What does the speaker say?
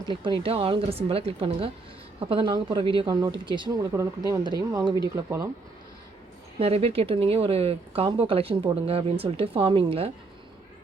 Click பண்ணிவிட்டு ஆளுங்கிற சிம்பலை click பண்ணுங்கள். அப்போ தான் நாங்கள் போகிற வீடியோக்கான நோட்டிஃபிகேஷன் உங்களுக்கு உடனுக்குடனே வந்தடையும். வாங்க வீடியோக்குள்ளே போகலாம். நிறைய பேர் கேட்டிருந்தீங்க, ஒரு காம்போ கலெக்ஷன் போடுங்க அப்படின்னு சொல்லிட்டு ஃபார்மிங்கில்.